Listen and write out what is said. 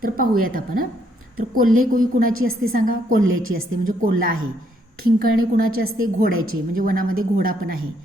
तर पाहूयात आपण. तर कोल्हे कोळी कुणाची असते सांगा? कोल्ह्याची असते, म्हणजे कोल्हा आहे. खिंकळणे कुणाचे असते? घोड्याचे, म्हणजे वनामध्ये घोडा पण आहे.